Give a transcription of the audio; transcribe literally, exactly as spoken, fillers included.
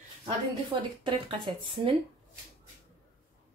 غادي نضيفوا هذيك الطريقة تاع السمن.